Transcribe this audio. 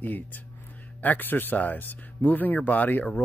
Eat. Exercise. Moving your body.